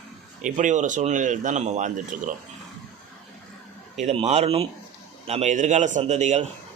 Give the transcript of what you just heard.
இப்படி ஒரு சூழ்நிலையில் தான் நம்ம வாழ்ந்துட்டுருக்குறோம். இது மாறணும். நம்ம எதிர்கால சந்ததிகள்.